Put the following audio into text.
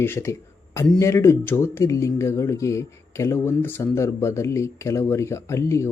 ವಿಶೇಷತೆ 12 ಜ್ಯೋತಿರ್ಲಿಂಗಗಳಿಗೆ ಕೆಲವೊಂದು ಸಂದರ್ಭದಲ್ಲಿ ಕೆಲವರಿಗೆ ಅಲ್ಲಿಗೆ.